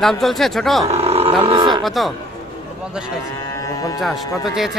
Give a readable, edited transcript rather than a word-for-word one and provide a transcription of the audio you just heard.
দাম চলছে ছোট? দাম দিচ্ছে কত? 50। 50। কত চেয়েছে?